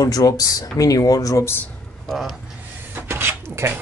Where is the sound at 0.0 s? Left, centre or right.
Left.